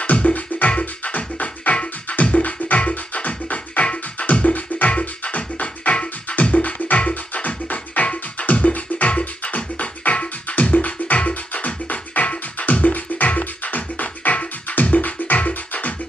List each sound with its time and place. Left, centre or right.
0.0 s music: left